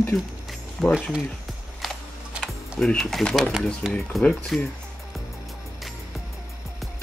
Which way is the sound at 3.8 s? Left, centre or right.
Centre.